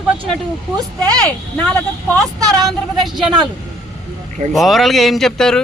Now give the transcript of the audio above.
వచ్చినట్టు కూస్తే నాలుగు కోస్తారు ఆంధ్రప్రదేశ్ జనాలు. ఓవరాల్గా ఏం చెప్తారు?